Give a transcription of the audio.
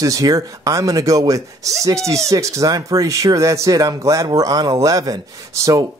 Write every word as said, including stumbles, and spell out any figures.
Here. I'm gonna go with sixty-six because I'm pretty sure that's it. I'm glad we're on eleven. So